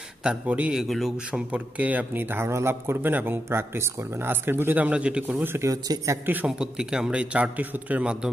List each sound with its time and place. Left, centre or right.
0.2 s a man's voice: centre
0.7 s speech: centre
1.5 s speech: right
5.2 s speech: right
5.7 s speech: right
6.4 s a man's voice: centre